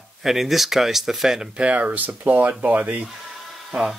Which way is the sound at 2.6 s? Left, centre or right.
Right.